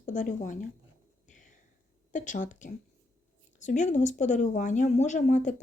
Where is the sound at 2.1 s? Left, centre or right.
Left.